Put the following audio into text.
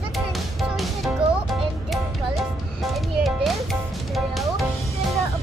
So we can go in different colors. And here it is, the yellow. And the